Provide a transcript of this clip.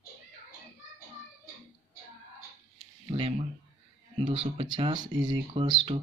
Lemon 250 is equals to.